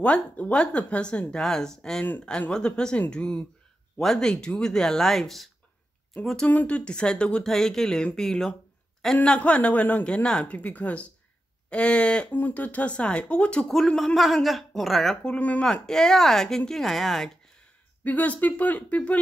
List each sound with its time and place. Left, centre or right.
0.0 s speech: left
1.3 s speech: centre
6.5 s speech: left
10.0 s speech: centre
12.3 s speech: left
13.7 s speech: centre
15.3 s speech: left
15.6 s speech: centre
18.0 s speech: left